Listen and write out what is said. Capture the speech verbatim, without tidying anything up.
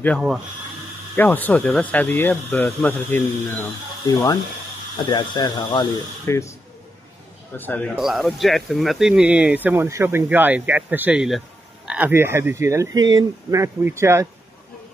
قهوة قهوة سوداء بس عادية ب ثمانية وثلاثين يوان، ما أدري عاد سعرها غالي رخيص، بس هذه. والله رجعت معطيني يسمونه shopping guide، قعدت اشيله، ما في أحد يشيل. الحين معك ويتشات.